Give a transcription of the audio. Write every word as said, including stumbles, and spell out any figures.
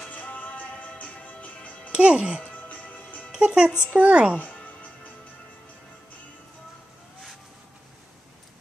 Get it. Get that squirrel.